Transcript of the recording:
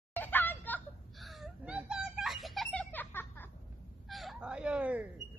Higher!